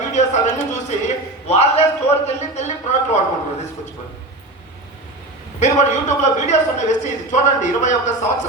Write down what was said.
Videos అవన్నీ చూసి వాళ్ళే స్టోర్కి వెళ్ళి ప్రోడక్ట్ వాడుకుంటారు తీసుకొచ్చుకొని. మీరు కూడా యూట్యూబ్లో వీడియోస్ ఉన్నాయి వెస్టీజ్ చూడండి. 21 సంవత్సరాలు.